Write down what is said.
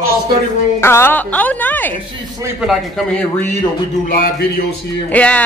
Study room. Oh, nice. And she's sleeping. I can come in here and read, or we do live videos here. Yeah.